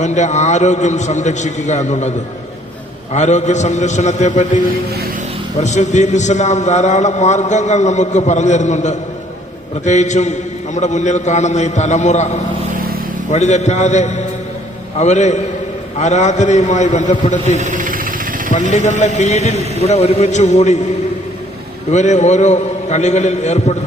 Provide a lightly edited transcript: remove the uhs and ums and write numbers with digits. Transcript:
അവന്റെ ആരോഗ്യം സംരക്ഷിക്കുക എന്നുള്ളത്. ആരോഗ്യ സംരക്ഷണത്തെപ്പറ്റി പരിശുദ്ധ ഇസ്ലാം ധാരാളം മാർഗങ്ങൾ നമുക്ക് പറഞ്ഞു തരുന്നുണ്ട്. പ്രത്യേകിച്ചും നമ്മുടെ മുന്നിൽ കാണുന്ന ഈ തലമുറ വഴിതെറ്റാതെ അവരെ ആരാധനയുമായി ബന്ധപ്പെടുത്തി പള്ളികളുടെ കീഴിൽ ഇവിടെ ഒരുമിച്ച് കൂടി ഇവരെ ഓരോ കളികളിൽ ഏർപ്പെടുത്തുക.